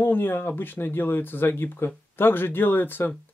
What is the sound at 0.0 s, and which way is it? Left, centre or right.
Speech, left.